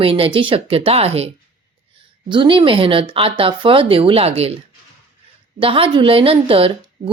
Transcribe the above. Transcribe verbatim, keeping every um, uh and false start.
मिळण्याची शक्यता आहे. जुनी मेहनत आता फळ देऊ लागेल. दहा जुलैनंतर.